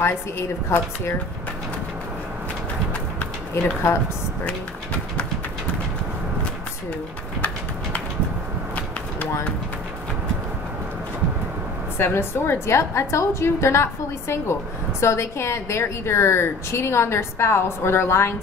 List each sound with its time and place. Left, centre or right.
0.0 s a woman's voice: left
3.6 s speech: left
12.0 s a woman's voice: left